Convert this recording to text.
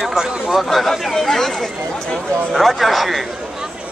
პრაქტიკულად ვერა. რაჭაში.